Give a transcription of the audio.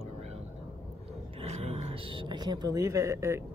Gosh, I can't believe it. It